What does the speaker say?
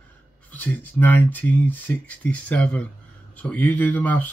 since 1967. So you do the maths.